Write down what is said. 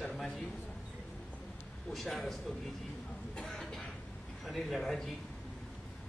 Sharma ji, Usha Rastogi ji, Anil Ladha ji.